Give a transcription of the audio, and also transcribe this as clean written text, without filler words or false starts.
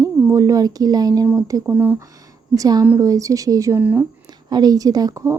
বললো আর কি লাইনের মধ্যে কোনো জাম রয়েছে সেই জন্য। আর এই যে দেখো।